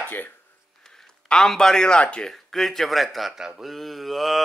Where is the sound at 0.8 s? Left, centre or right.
Centre.